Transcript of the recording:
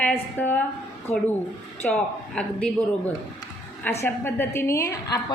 काय असतं? खडू, चॉक. अगदी बरोबर. अशा पद्धतीने आपण.